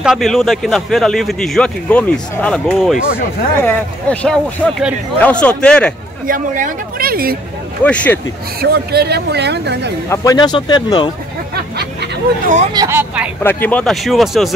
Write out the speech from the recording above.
Cabeludo aqui na Feira Livre de Joaquim Gomes, Alagoas. É, esse é o solteiro. É o solteiro, é? E a mulher anda por aí. Oxente. Solteiro e a mulher andando aí. Rapaz, não é solteiro não. O nome, rapaz. Pra aqui, moda chuva, seu Zé.